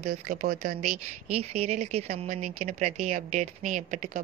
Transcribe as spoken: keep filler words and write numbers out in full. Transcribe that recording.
దూసుకుపోతుంది. ఈ సీరియల్కి సంబంధించిన ప్రతి అప్డేట్స్ని ఎప్పటికప్పుడు.